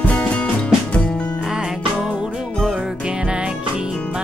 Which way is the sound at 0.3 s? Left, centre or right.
Left.